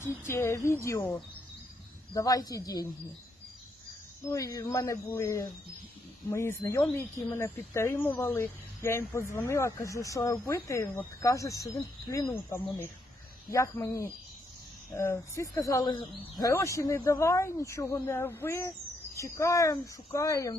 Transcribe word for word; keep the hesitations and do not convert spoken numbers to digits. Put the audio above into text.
Хотите видео, давайте деньги. Ну і в мене були мої знайомі, які мене підтримували. Я їм подзвонила, кажу, що робити. От кажуть, що він в плену там у них. Як мені? Е, Всі сказали: "Гроші не давай, нічого не роби, чекаємо, шукаємо".